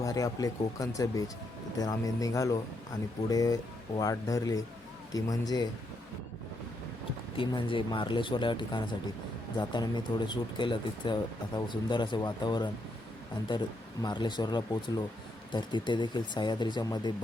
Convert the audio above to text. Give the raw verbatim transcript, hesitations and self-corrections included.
भारी आपले कोकणचं बीच. तर आम्ही निघालो आणि पुढे वाट धरली ती म्हणजे ती म्हणजे मार्लेश्वर या ठिकाणासाठी. जाताना मी थोडे शूट केलं तिथं, असं सुंदर असं वातावरण. नंतर मार्लेश्वरला पोचलो तर तिथे देखील सह्याद्रीच्या मध्ये.